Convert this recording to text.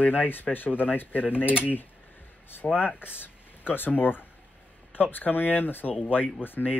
Nice, especially with a nice pair of navy slacks. Got some more tops coming in. This little white with navy.